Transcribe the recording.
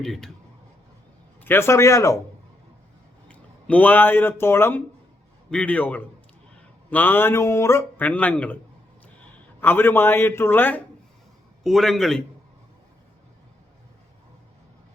വേണ്ടിയിട്ട്. കേസറിയാലോ, 3000-ഓളം വീഡിയോകൾ, 400 പെണ്ണുങ്ങൾ, അവരുമായിട്ടുള്ള പൂരങ്കളി.